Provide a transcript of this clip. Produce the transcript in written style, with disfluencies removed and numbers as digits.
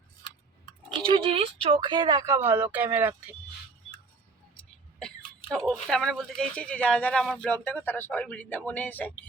কিছু জিনিস চোখে দেখা ভালো ক্যামেরার থেকে। ও তার মানে বলতে চাইছে যে যারা যারা আমার ব্লগ দেখো তারা সবাই বৃন্দাবনে এসে।